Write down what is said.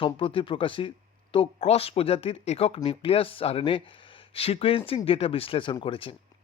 সম্প্রতি প্রকাশিত ক্রস প্রজাতির একক nucleus RNA sequencing data বিশ্লেষণ করেছেন।